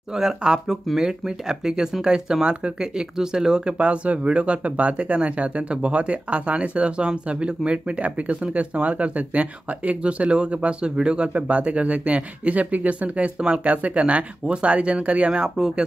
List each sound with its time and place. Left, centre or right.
0.1 s speech: centre
3.7 s speech: right
15.4 s speech: centre